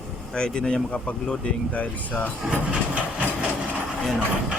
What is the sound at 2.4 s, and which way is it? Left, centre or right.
Speech, centre.